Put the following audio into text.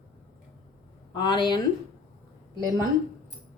Onion, lemon.